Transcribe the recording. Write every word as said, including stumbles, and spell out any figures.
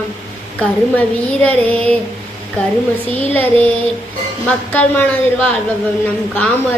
கரும வீரரே, கருமசீலரே, மக்கள் மனதில் வாழ்பவர் நம் காம.